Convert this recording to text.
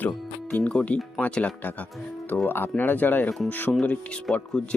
3 কোটি 5 লাখ টাকা। তো আপনারা যারা এরকম সুন্দর একটি স্পট খুঁজছেন।